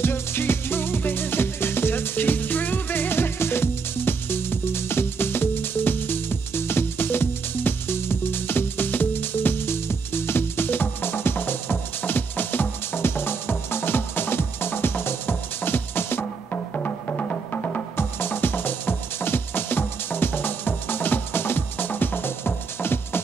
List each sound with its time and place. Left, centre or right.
0.0 s music: left